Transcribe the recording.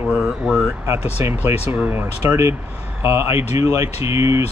We're at the same place that we were when we started. I do like to use